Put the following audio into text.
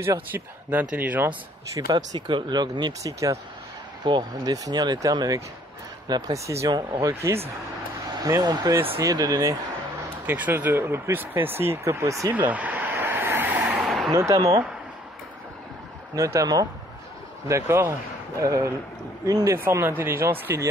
Plusieurs types d'intelligence. Je suis pas psychologue ni psychiatre pour définir les termes avec la précision requise, mais on peut essayer de donner quelque chose de le plus précis que possible, notamment, d'accord, une des formes d'intelligence qu'il y